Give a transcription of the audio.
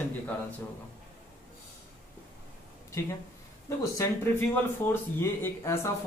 के कारण से होगा, ठीक है। देखो सेंट्रीफ्यूगल फोर्स ये एक ऐसा